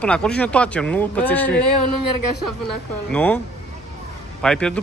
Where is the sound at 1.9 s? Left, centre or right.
Left.